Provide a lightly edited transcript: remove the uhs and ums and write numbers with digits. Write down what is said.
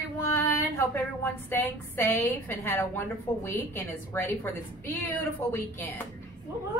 Everyone, hope everyone's staying safe and had a wonderful week and is ready for this beautiful weekend.